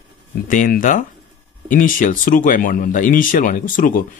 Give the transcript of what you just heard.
Then the initial, सुरुको amount भन्दा, initial भनेको सुरुको।